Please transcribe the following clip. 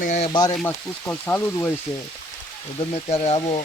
અહીંયા બારે માસ પુષ્કળ ચાલુ જ હોય છે, તો ગમે ત્યારે આવો.